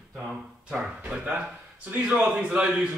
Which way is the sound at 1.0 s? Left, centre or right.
Right.